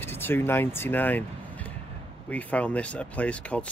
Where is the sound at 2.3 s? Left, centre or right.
Centre.